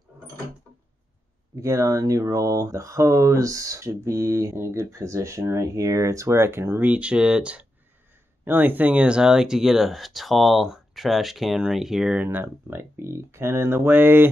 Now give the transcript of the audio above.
Get on a new roll. The hose should be in a good position right here. It's where I can reach it. The only thing is I like to get a tall trash can right here, and that might be kind of in the way.